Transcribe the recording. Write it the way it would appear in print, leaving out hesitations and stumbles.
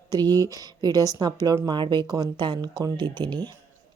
3 ವೀಡಿಯೋಸ್ನ ಅಪ್ಲೋಡ್ ಮಾಡಬೇಕು ಅಂತ ಅಂದ್ಕೊಂಡಿದ್ದೀನಿ.